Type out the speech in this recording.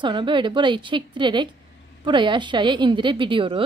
Sonra böyle burayı çektirerek burayı aşağıya indirebiliyoruz.